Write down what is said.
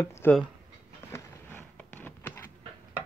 The.